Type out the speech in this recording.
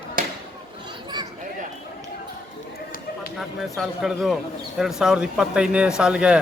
24ನೇ ಸಾಲು ಕಳೆದು 2025ನೇ ಸಾಲಿಗೆ.